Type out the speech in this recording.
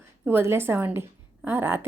వదిలేసామండి. రాత్రి.